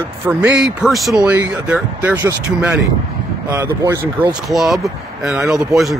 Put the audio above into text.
For me personally, there's just too many. The Boys and Girls Club, and I know the Boys and